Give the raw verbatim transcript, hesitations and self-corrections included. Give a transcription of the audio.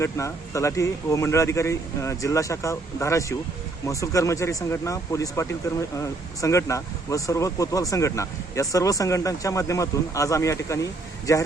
संघटना, तलाठी व मंडळाधिकारी अ, जिल्हा शाखा धाराशिव, महसूल कर्मचारी संघटना, पोलीस पाटील कर्म अ, संघटना व सर्व कोतवाल संघटना या सर्व संघटनांच्या माध्यमातून आज आम्ही या ठिकाणी जाहीर.